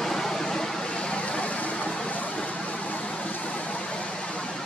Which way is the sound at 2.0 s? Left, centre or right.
Left.